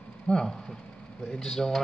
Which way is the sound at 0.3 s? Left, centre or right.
Centre.